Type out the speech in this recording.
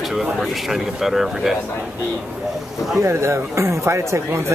To it, and we're just trying to get better every day. If I had to take one thing.